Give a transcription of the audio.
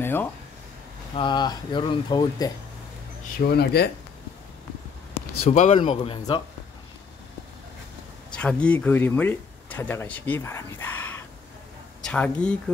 아, 여름 더울 때 시원하게 수박을 먹으면서 자기 그림을 찾아가시기 바랍니다. 자기.